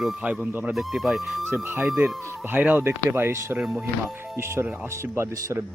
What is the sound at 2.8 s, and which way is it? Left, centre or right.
Speech, right.